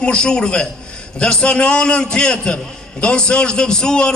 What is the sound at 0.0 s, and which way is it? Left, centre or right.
A man's voice, centre.